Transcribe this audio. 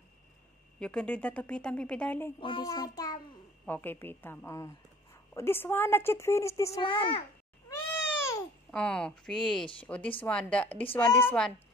You can read that to Pitam, baby darling. Oh, this one. Okay, Pitam. Oh. Oh, this one, not yet finished this one. Oh, fish. Oh, this one. This one, this one.